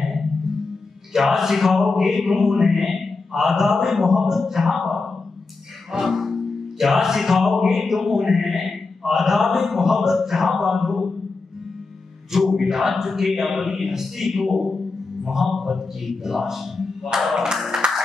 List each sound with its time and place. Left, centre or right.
0.0 s music: centre
12.3 s music: centre
17.2 s speech: centre
17.8 s music: right